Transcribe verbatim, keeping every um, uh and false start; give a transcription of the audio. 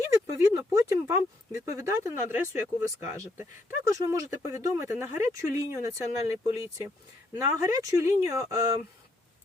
І, відповідно, потім вам відповідати на адресу, яку ви скажете. Також ви можете повідомити на гарячу лінію Національної поліції, на гарячу лінію. Е,